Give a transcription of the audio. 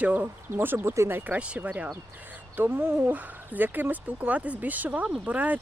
Що може бути і найкращий варіант. Тому з якими спілкуватись більше вам, обирайте.